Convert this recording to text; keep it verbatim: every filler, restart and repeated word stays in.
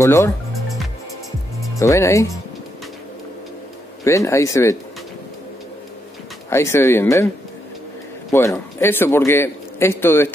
Color. ¿Lo ven ahí? ¿Ven? Ahí se ve. Ahí se ve bien, ¿ven? Bueno, eso porque esto debe estar